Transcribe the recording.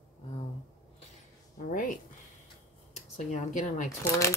Wow. All right. So yeah, I'm getting like Taurus.